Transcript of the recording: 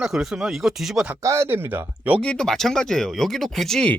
그랬으면 이거 뒤집어 다 까야 됩니다. 여기도 마찬가지예요. 여기도 굳이.